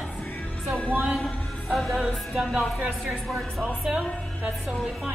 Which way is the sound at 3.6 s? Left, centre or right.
Right.